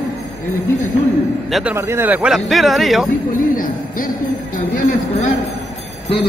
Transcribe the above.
Néstor Martínez de la Escuela Tigre Darío. Libras versus Gabriel Escobar.